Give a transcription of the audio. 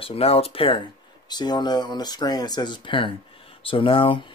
So now it's pairing. See on the screen it says it's pairing. So now